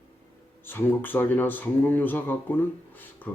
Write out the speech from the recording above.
삼국사기나 삼국유사 갖고는 그